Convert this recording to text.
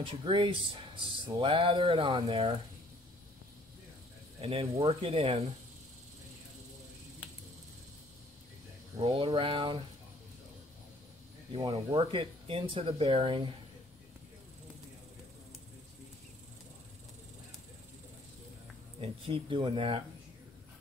Bunch of grease, slather it on there, and then work it in. Roll it around. You want to work it into the bearing. And keep doing that.